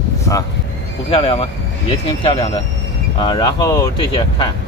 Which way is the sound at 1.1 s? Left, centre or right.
Left.